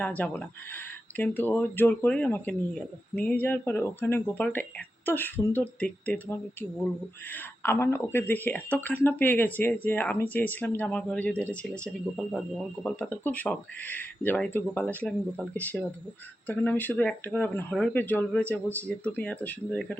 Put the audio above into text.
না, যাবো না। কিন্তু ও জোর করেই আমাকে নিয়ে গেল। নিয়ে যাওয়ার পরে ওখানে গোপালটা এত সুন্দর দেখতে, তোমাকে কি বলবো। আমার না ওকে দেখে এত কান্না পেয়ে গেছে যে আমি চেয়েছিলাম যে আমার ঘরে যদি একটা ছেলে আসে আমি গোপাল পাতবো। আমার গোপাল পাতার খুব শখ যে বাড়িতে গোপাল আসলে আমি গোপালকে সেবা দেবো। তখন আমি শুধু একটা কথা মানে হড়হড় করে জল বেরোচ্ছে, বলছি যে তুমি এত সুন্দর এখানে।